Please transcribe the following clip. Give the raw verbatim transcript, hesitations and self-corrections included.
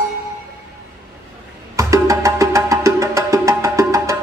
(no speech)